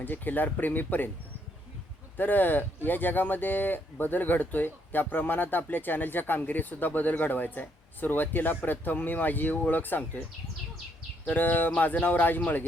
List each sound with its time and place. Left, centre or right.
0.0 s speech: left
2.1 s speech: left
11.3 s speech: left